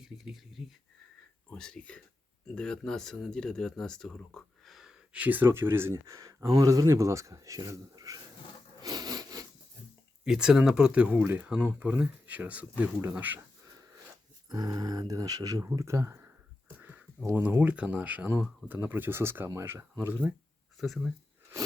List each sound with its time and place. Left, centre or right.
0.0 s speech: centre
1.5 s speech: centre
5.1 s speech: right
5.5 s speech: right
8.8 s sawing: right
10.2 s speech: centre
11.2 s speech: right
11.4 s speech: centre
14.5 s speech: right
15.7 s a sound: right
17.2 s speech: right
20.7 s speech: centre